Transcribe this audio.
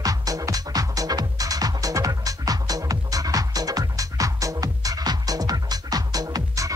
(no speech)